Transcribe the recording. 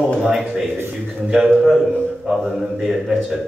More likely that you can go home rather than be admitted.